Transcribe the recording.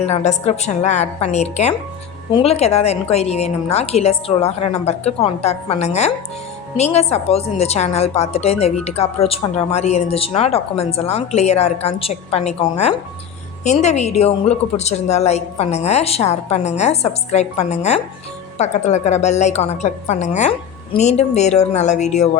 நான் டிஸ்கிரிப்ஷனில் ஆட் பண்ணியிருக்கேன். உங்களுக்கு ஏதாவது என்கொயரி வேணும்னா கீழே ஸ்க்ரோல் ஆகிற நம்பருக்கு காண்டாக்ட் பண்ணுங்கள். நீங்கள் சப்போஸ் இந்த சேனல் பார்த்துட்டு இந்த வீட்டுக்கு அப்ரோச் பண்ணுற மாதிரி இருந்துச்சுன்னா டாக்குமெண்ட்ஸ் எல்லாம் கிளியராக இருக்கான்னு செக் பண்ணிக்கோங்க. இந்த வீடியோ உங்களுக்கு பிடிச்சிருந்தா லைக் பண்ணுங்கள், ஷேர் பண்ணுங்கள், சப்ஸ்கிரைப் பண்ணுங்கள். பக்கத்தில் இருக்கிற பெல் ஐக்கானை கிளிக் பண்ணுங்கள். மீண்டும் வேறொரு நல்ல வீடியோ.